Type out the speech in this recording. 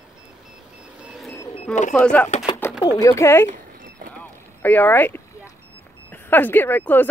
I'm gonna close up. Oh, you okay? Are you all right? Yeah. I was getting ready to close